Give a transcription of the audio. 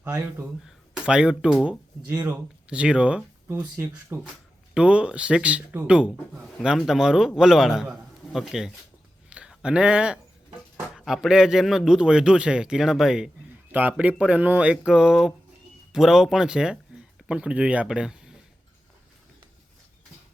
52 52 0 0 262. 262. ગામ તમારું વલવાડા. ઓકે. અને આપણે જે એમનું દૂધ વધ્યું છે કિરણભાઈ, તો આપણી પર એનો એક પુરાવો પણ છે, પણ થોડું જોઈએ આપણે.